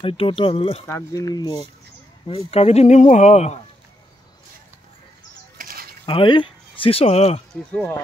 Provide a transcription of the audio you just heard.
है टोटल। कागजी नींबू। कागजी नींबू है। है शीशो है। शीशो है।